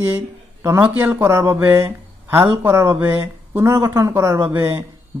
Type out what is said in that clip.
টনকিয়াল কৰাৰ বাবে, ভাল কৰাৰ বাবে, পুনৰ্গঠন কৰাৰ বাবে।